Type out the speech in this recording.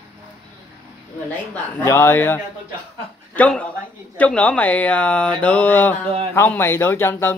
Rồi lấy bà. Rồi chút nữa mày đưa không, mày đưa cho anh Tân.